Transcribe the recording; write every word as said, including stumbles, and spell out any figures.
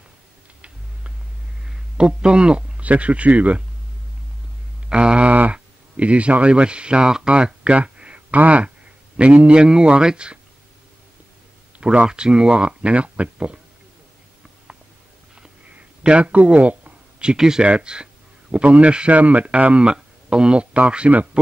Qupperneq seksogtyve. Аа, илисариваллаақаакка қаа нангинниангуарит пулаартингуара нангеққиппо. Тааккугооқ тикисаат упернассааммат аамма пернертаарсимаппут.